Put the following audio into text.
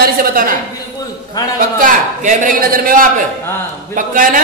से बताना। बिल्कुल खाना पक्का, कैमरे की नजर में हो आप? हाँ, पक्का है ना?